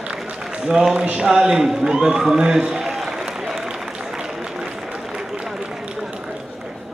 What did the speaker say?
זוהר משאלי, י"ב 5.